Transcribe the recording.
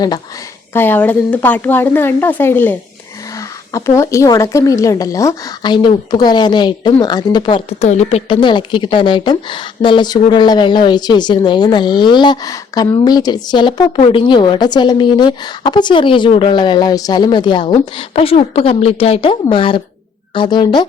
കണ്ടോ, അവിടെ നിന്ന് പാട്ട് പാടുന്ന കണ്ടോ സൈഡിൽ. അപ്പോൾ ഈ ഉണക്ക മീനിലുണ്ടല്ലോ, അതിന്റെ ഉപ്പ് കുറയാനായിട്ടും അതിന്റെ പുറത്ത് തൊലി പെട്ടെന്ന് ഇളക്കി കിട്ടാനായിട്ടും നല്ല ചൂടുള്ള വെള്ളം ഒഴിച്ച് വെച്ചിരുന്നു കഴിഞ്ഞാൽ നല്ല കംപ്ലീറ്റ് ചിലപ്പോൾ പൊടിഞ്ഞു പോകും കേട്ടോ ചില മീൻ. അപ്പോൾ ചെറിയ ചൂടുള്ള വെള്ളം ഒഴിച്ചാലും മതിയാവും. പക്ഷെ ഉപ്പ് കംപ്ലീറ്റ് ആയിട്ട് മാറും. അതുകൊണ്ട്.